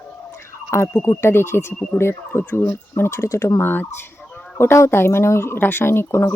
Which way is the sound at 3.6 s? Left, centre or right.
Left.